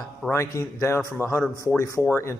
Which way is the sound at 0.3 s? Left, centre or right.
Left.